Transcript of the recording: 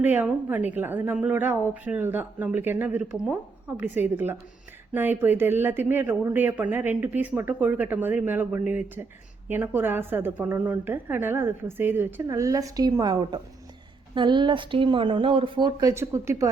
உருண்டையாகவும் பண்ணிக்கலாம். அது நம்மளோட ஆப்ஷனல் தான். நம்மளுக்கு என்ன விருப்பமோ அப்படி செய்துக்கலாம். நான் இப்போ இது எல்லாத்தையுமே உருண்டையாக பண்ணேன். 2 பீஸ் மட்டும் கொழுக்கட்டை மாதிரி மேலே பண்ணி வச்சேன். எனக்கு ஒரு ஆசை அதை பண்ணணுன்ட்டு. அதனால் அதை இப்போ செய்து வச்சு நல்லா ஸ்டீம் ஆகட்டும். நல்லா ஸ்டீம் ஆனோன்னா ஒரு ஃபோர்க் வச்சு குத்தி.